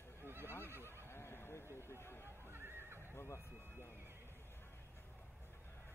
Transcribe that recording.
Au virage, j'ai trouvé qu'elle était chaude. On va voir si elle vient.